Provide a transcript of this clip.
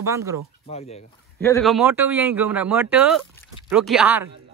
बंद करो, भाग जाएगा। ये देखो मोटू भी यहीं घूम रहा है। मोटू रुक यार।